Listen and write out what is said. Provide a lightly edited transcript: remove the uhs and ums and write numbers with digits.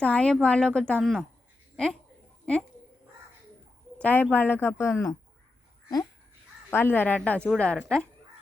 ചായ പാലൊക്കെ തന്നോ? ഏ ഏ ചായ പാലൊക്കെ അപ്പം തന്നോ? പാല് തരാം കേട്ടോ, ചൂടാറട്ടെ.